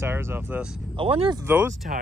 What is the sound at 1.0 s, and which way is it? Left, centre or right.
Speech, right.